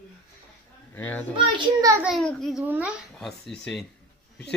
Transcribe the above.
Hadi Bu kim daha dayanıklıydı bunlar? Hüseyin.